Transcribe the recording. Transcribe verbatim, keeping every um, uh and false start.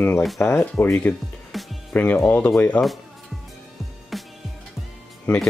Like that, or you could bring it all the way up, make it.